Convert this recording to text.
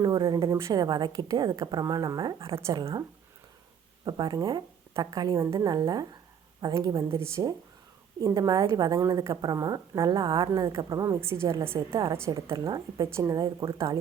இன்னும் ஒரு 2 நிமிஷம் இதை வதக்கிட்டு அதுக்கப்புறமா நம்ம அரைச்சிடலாம். இப்போ பாருங்கள், தக்காளி வந்து நல்லா வதங்கி வந்துருச்சு. இந்த மாதிரி வதங்கினதுக்கப்புறமா நல்லா ஆறுனதுக்கப்புறமா மிக்சி ஜாரில் சேர்த்து அரைச்சி எடுத்துடலாம். இப்போ சின்னதாக இதுக்கு ஒரு தாளி.